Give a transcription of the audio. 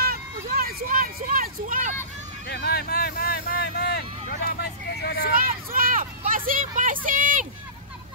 Suap, suap, suap, suap. Okay, main, main, main, main, main. Juara main sikit, juara. Suap, suap. Passing, passing.